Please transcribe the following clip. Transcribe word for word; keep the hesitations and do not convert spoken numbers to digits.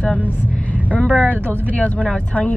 Remember those videos when I was telling you